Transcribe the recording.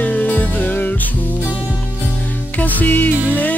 Del sur, que así le.